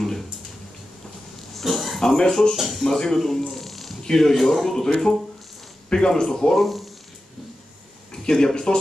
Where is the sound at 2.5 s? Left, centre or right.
Centre.